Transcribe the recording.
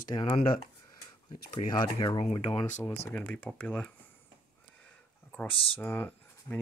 Down Under. It's pretty hard to go wrong with dinosaurs. They're going to be popular across many.